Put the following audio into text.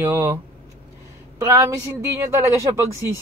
Promise, hindi nyo talaga siya pagsisi.